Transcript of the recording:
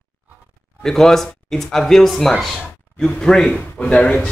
Because it avails much. You pray for direction.